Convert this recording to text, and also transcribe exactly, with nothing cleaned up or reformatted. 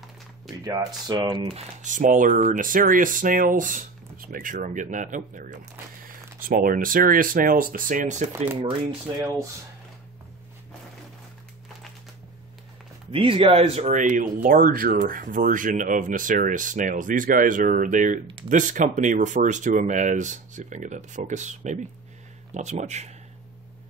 We got some smaller Nassarius snails. Just make sure I'm getting that. Oh, there we go. Smaller Nassarius snails, the sand sifting marine snails. These guys are a larger version of Nassarius snails. These guys are, they. This company refers to them as, see if I can get that to focus, maybe? Not so much.